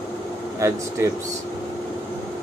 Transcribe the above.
Add steps.